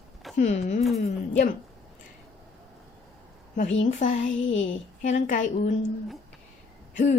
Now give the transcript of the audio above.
เยี่ยม มาผิงไฟ ให้ร่างกายอุ่น ฮือ